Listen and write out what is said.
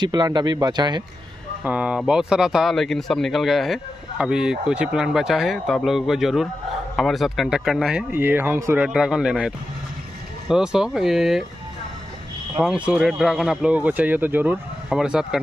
ही plant अभी बचा है, बहुत सारा था लेकिन सब निकल गया है, अभी कुछ ही प्लांट बचा है। तो आप लोगों को ज़रूर हमारे साथ कांटेक्ट करना है। ये होंगसू रेड ड्रैगन लेना है। तो दोस्तों ये होंगसू रेड ड्रैगन आप लोगों को चाहिए तो ज़रूर हमारे साथ।